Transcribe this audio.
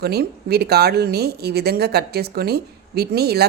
వీటి కాడల్ని ఈ విధంగా కట్ చేసుకొని వీటిని ఇలా.